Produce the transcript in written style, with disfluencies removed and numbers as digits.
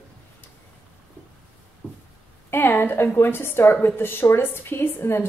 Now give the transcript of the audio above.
And I'm going to start with the shortest piece and then